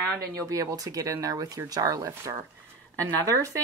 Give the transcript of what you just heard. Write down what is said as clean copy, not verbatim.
And you'll be able to get in there with your jar lifter. Another thing.